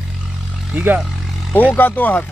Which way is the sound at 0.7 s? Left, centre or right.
Right.